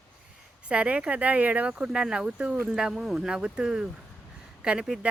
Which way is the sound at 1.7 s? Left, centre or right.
Centre.